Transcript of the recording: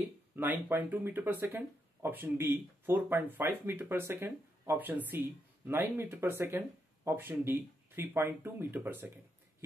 9.2 meter per second, option B 4.5 meter per second, option C 9 meter per second, option D 3.2 meter per second.